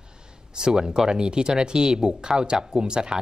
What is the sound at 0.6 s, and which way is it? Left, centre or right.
Speech, centre.